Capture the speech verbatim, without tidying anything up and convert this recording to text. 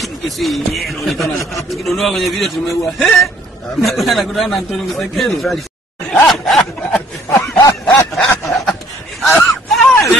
Si yellow nikaona tukidondoka kwenye video tumeua. He! Nakutana nakutana na Anthony Msekelo.